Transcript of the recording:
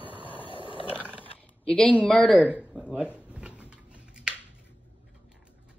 You're getting murdered. Wait, what?